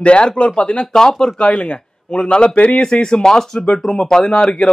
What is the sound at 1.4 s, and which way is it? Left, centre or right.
A man's voice, left.